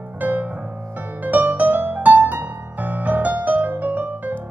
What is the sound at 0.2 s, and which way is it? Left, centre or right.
Piano, right.